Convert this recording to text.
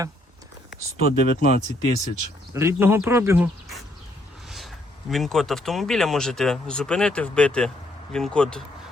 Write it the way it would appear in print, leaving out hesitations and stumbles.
119 тисяч рідного пробігу. VIN-код автомобіля можете зупинити, вбити VIN-код.